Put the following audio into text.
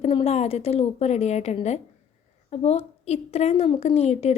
നമ്മുടെ ആദ്യത്തെ loop ready ആയിട്ടുണ്ട്. അപ്പോൾ ഇത്രയും നമുക്ക് നീട്ടി.